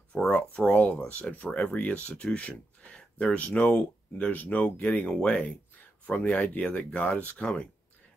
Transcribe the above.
For all of us and for every institution. There's no getting away from the idea that God is coming.